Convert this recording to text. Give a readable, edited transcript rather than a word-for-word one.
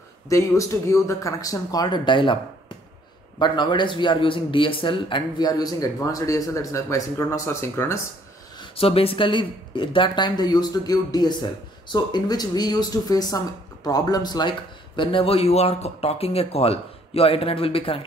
They used to give the connection called a dial-up. But nowadays we are using DSL and we are using advanced DSL, that is not by synchronous or synchronous. So basically at that time they used to give DSL. So in which we used to face some problems like whenever you are talking a call, your internet will be connected.